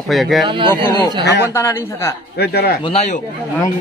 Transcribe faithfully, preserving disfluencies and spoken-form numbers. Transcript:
Khoya ke. Bo khogo abon tana ring saka. Ei dara. Bo nayo.